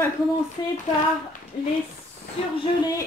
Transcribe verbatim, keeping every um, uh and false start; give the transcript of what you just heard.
On va commencer par les surgelés.